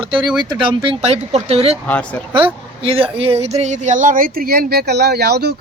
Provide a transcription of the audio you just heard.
ಕೊಡ್ತೇವ್ರಿ, with dumping pipe ಕೊಡ್ತೇವ್ರಿ. ಹಾಂ sir. ಇದು ಎಲ್ಲ ರೈತರಿಗೆ ಏನ್ ಬೇಕಲ್ಲ ಯಾವುದು.